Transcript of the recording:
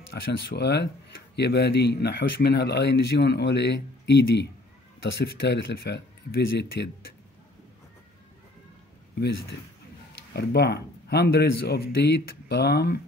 عشان السؤال، يبقى دي نحوش منها ال ing ونقول إيه؟ ed، تصريف ثالث للفعل، visited، visited. 4، hundreds of date palm.